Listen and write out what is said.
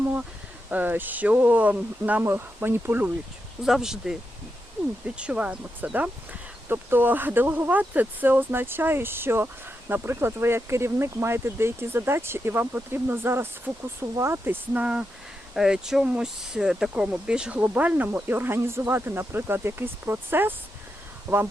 Що нами маніпулюють завжди. Відчуваємо це. Да? Тобто делегувати — це означає, що, наприклад, ви як керівник маєте деякі задачі, і вам потрібно зараз сфокусуватись на чомусь такому більш глобальному і організувати, наприклад, якийсь процес. Вам